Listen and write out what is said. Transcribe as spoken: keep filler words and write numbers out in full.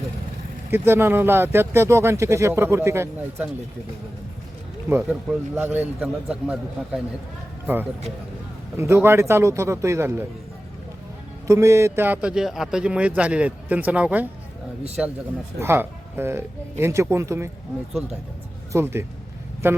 किती जणांना त्यात त्या दोघांची कशी आहे प्रकृती काय? नाही, चांगले आहेत ते दोघं जण. बर. किरकोळ लागलेले त्यांना, जखमा बिखमा काय नाहीत. हा. किरकोळ लागले. जो गाडी चालवत होता तोही झालेला आहे. तुम्ही त्या आता जे आता जे मयत झालेले आहेत त्यांचं नाव काय? अं, विशाल जगन्नाथ. हा, अ, यांचे कोण तुम्ही? मी चुलता आहे त्यांचा. चुलते. त्यांना.